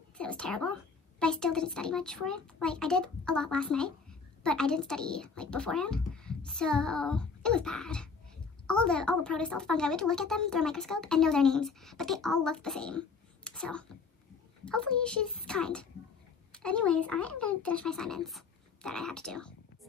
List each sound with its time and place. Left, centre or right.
0.2 s a woman's voice: centre